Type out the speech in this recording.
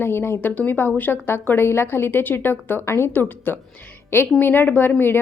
नाही, नाहीतर तुम्ही पाहू शकता कढईला खाली ते चिटकतं आणि तुटतं. 1 मिनिटभर मीडियम.